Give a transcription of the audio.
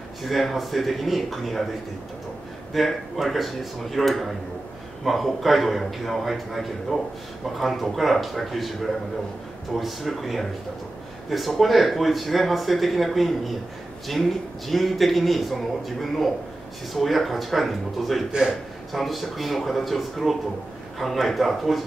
自然発生的に国ができていったと。で、わりかしその広い範囲を、北海道や沖縄は入ってないけれど、関東から北九州ぐらいまでを統一する国ができたと。で、そこでこういう自然発生的な国に人為的にその自分の思想や価値観に基づいてちゃんとした国の形を作ろうと考えた当時。